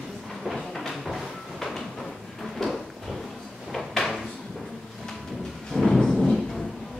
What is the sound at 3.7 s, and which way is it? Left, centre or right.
Drawer open or close, centre.